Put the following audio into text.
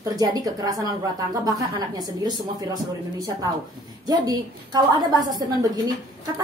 Terjadi kekerasan dalam rumah tangga, bahkan anaknya sendiri semua viral seluruh Indonesia tahu. Jadi kalau ada bahasa statement begini, kata.